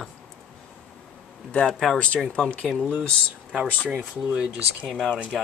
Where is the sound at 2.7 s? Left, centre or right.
Centre.